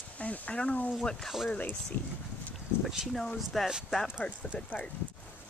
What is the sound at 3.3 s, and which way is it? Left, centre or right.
Speech, centre.